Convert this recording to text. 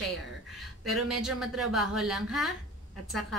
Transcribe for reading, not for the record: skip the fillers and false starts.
Share. Pero medyo matrabaho lang ha? At saka